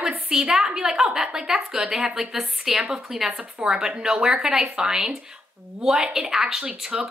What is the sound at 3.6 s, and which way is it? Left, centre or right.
A woman's voice, centre.